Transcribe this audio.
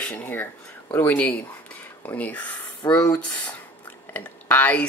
Here, what do we need? We need fruits and ice.